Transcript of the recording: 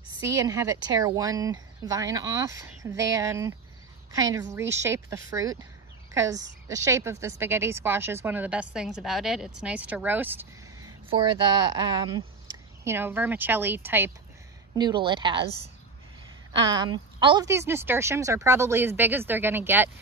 See and have it tear one vine off than kind of reshape the fruit, because the shape of the spaghetti squash is one of the best things about it. It's nice to roast for the, you know, vermicelli type noodle it has. All of these nasturtiums are probably as big as they're gonna get.